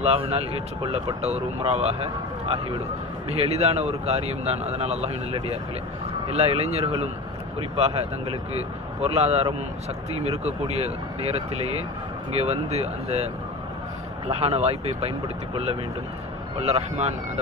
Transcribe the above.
அல்லாஹ்வினால் ஏற்றுக்கொள்ளப்பட்ட ஒரு உம்ராவாக ஆகிவிடும். மிக எளிதான ஒரு காரியம்தான். அதனால் அல்லாஹ்வின் நல்லடியார்களே, எல்லா இளைஞர்களும் குறிப்பாக தங்களுக்கு பொருளாதாரமும் சக்தியும் இருக்கக்கூடிய நேரத்திலேயே இங்கே வந்து அந்த அழகான வாய்ப்பை பயன்படுத்தி கொள்ள வேண்டும். வல்ல ரஹ்மான் அந்த